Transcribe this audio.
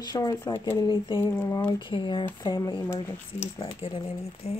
Insurance not getting anything. Lawn care, family emergencies not getting anything.